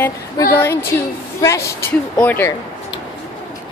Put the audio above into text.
We're going to Fresh to Order.